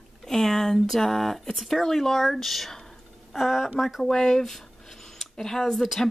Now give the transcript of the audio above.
And it's a fairly large microwave. It has the